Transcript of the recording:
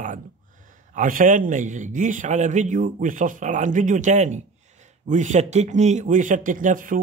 عنه، عشان ما يجيش على فيديو ويستفسر عن فيديو تاني ويشتتني ويشتت نفسه.